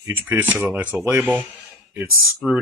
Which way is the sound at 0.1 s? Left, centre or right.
Right.